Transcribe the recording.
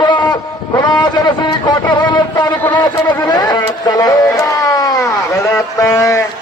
कुणाच्या नसीबी quarter final आणि कुणाच्या नसीबी चला, लढत नाही.